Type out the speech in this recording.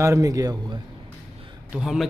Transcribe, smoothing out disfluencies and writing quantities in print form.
में गया हुआ है। तो हमने।